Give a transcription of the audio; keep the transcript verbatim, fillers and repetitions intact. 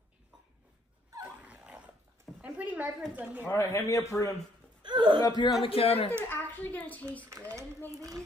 I'm putting my prunes on here. All right, hand me a prune. Put it up here on the counter. I feel like they're actually gonna taste good, maybe.